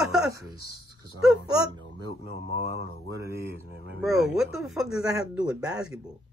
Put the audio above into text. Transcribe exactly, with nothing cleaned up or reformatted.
If it's 'cause I don't The fuck? Drink no milk no more. I don't know what it is, man. Maybe Bro, what the fuck does that have to do with basketball?